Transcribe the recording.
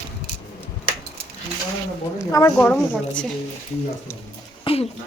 আমার গরম লাগছে।